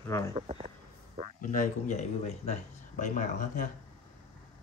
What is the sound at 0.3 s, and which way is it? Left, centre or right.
Speech, right.